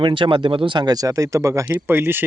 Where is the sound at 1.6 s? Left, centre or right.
Right.